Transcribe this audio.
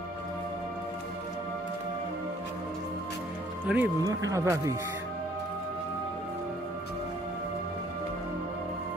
غريبة ما في خفافيش.